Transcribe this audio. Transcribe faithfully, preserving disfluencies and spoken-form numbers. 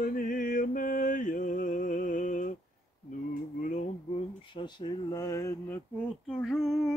Devenir meilleur. Nous voulons chasser la haine pour toujours.